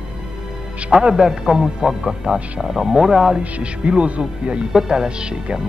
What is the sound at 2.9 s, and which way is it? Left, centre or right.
Speech, centre.